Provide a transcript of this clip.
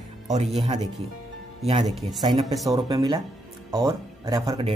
और यहाँ देखिए साइन अप पे 100 रुपये मिला और रेफर का।